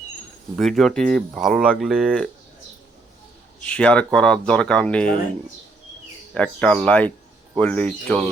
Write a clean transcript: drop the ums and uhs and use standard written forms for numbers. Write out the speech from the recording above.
ভিডিওটি ভালো লাগলে শেয়ার করার দরকার নেই, একটা লাইক করলেই চলবে।